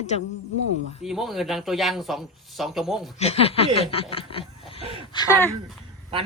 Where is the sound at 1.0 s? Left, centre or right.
Centre.